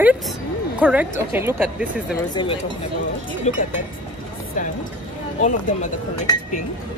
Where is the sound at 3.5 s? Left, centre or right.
Centre.